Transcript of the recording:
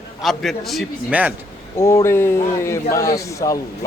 Update shipment. ওরে মাশাআল্লাহ।